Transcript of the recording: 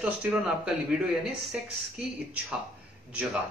Testosterone आपका libido यानी sex की इच्छा जगाता।